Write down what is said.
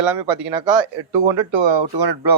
எல்லாமே பார்த்தீங்கன்னாக்கா 200 200 below.